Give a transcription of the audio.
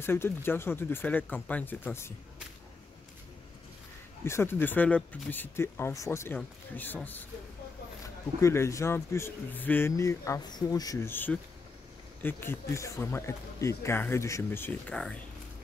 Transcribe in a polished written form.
Les serviteurs du diable sont en train de faire leur campagne ces temps-ci. Ils sont en train de faire leur publicité en force et en puissance pour que les gens puissent venir à fond chez eux et qu'ils puissent vraiment être égarés de chez Monsieur égaré.